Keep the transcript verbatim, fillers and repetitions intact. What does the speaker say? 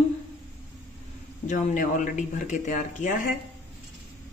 जो हमने ऑलरेडी भर के तैयार किया है।